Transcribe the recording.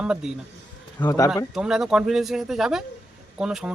Number দিই না। হ্যাঁ, তারপরে? তোমরা একদম কনফিডেন্সের সাথে যাবে, কোনো সমস্যা।